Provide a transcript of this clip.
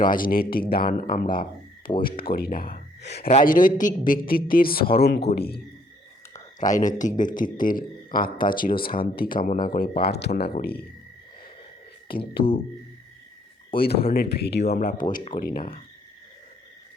রাজনৈতিক দান আমরা পোস্ট করি না, রাজনৈতিক ব্যক্তিত্বের স্মরণ করি, রাজনৈতিক ব্যক্তিত্বের আত্মা চিরশান্তি কামনা করে প্রার্থনা করি, কিন্তু ওই ধরনের ভিডিও আমরা পোস্ট করি না।